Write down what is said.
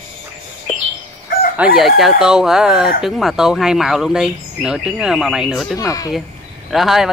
Giờ cho tô hả, trứng mà tô hai màu luôn đi, nửa trứng màu này nửa trứng màu kia. Rồi.